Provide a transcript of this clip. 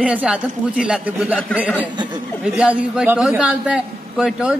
ऐसे आते पूछ हिलाते बुलाते हैं। विद्यार्थी कोई टॉस डालता है, कोई टॉस।